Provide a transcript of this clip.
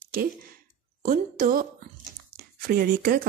Okey. Untuk free radical,